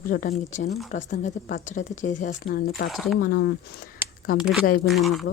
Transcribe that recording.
చూడటానికి ఇచ్చాను. ప్రస్తుతానికి అయితే పచ్చడి అయితే చేసేస్తున్నానండి. పచ్చడి మనం కంప్లీట్గా అయిపోయింది అన్నప్పుడు.